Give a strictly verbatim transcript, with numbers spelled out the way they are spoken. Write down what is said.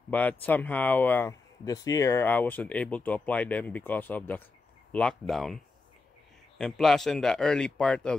But somehow uh, this year I wasn't able to apply them because of the lockdown. And plus, in the early part of